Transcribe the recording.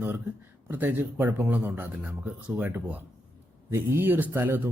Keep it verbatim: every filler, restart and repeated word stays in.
പ്രത്യേകിച്ച് കുഴപ്പങ്ങളൊന്നും ഉണ്ടാകത്തില്ല, നമുക്ക് സുഖമായിട്ട് പോകാം. ഇത് ഈ ഒരു സ്ഥലം.